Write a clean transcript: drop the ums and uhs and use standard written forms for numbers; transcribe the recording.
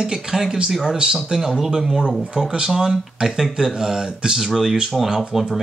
I think it kind of gives the artist something a little bit more to focus on. I think that this is really useful and helpful information.